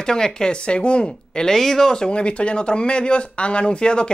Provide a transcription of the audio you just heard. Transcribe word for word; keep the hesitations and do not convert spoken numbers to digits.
Cuestión es que, según he leído, según he visto ya en otros medios, han anunciado que